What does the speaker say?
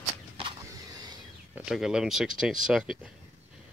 I took 11/16 socket.